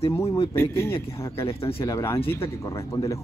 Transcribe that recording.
Muy muy pequeña, que es acá la estancia La Branchita, que corresponde a la